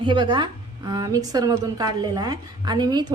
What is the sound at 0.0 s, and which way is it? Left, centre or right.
A woman's voice, centre.